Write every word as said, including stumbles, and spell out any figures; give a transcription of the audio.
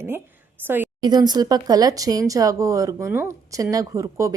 So ಇದೊಂದು ಸ್ವಲ್ಪ colour change ಆಗೋವರೆಗೂ ಚೆನ್ನಾಗಿ ಹುರ್ಕೋಬೇಕು.